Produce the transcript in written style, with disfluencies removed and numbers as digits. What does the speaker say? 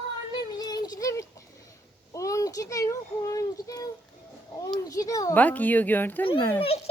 Anne bizimki de onunki de yok, onunki de yok. Onunki de var. Bak yiyor, gördün mü?